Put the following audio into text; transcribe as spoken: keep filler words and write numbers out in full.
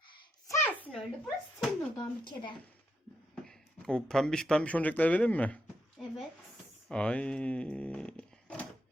Sensin öyle. Burası senin odan bir kere. O pembiş pembiş oyuncaklar verelim mi? Evet. Ay.